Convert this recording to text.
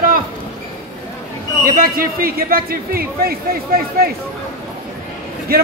Off. Get back to your feet. Get back to your feet. Face, face, face, face. Get